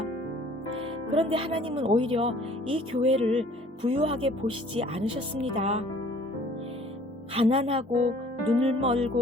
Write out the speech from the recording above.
그런데 하나님은 오히려 이 교회를 부유하게 보시지 않으셨습니다. 가난하고 눈을 멀고